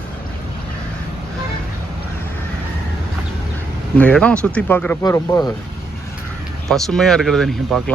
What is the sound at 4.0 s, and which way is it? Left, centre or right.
Speech, centre.